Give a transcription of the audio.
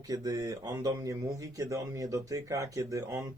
Kiedy On do mnie mówi, kiedy On mnie dotyka, kiedy On